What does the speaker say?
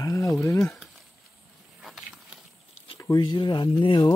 아, 올해는 보이지를 않네요.